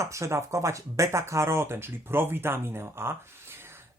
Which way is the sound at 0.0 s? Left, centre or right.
Right.